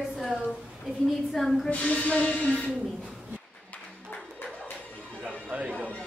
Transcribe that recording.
So if you need some Christmas money, come see me. There you go.